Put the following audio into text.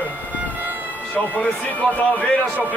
Și-au părăsit toată averea și au